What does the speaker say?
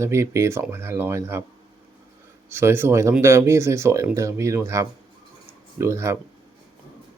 นะพี่ปี 2500 นะครับ สวยๆน้ำเดิมพี่สวยๆน้ำเดิมพี่ดูครับ ดูครับ